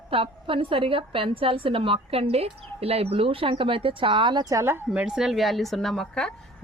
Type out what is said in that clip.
తప్పనిసరిగా పెంచాల్సిన మొక్క అండి. ఇలా ఈ బ్లూ శంఖం అయితే చాలా చాలా మెడిసినల్ వాల్యూస్ ఉన్న మొక్క.